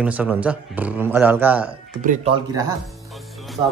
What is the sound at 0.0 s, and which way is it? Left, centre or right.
Speech, centre.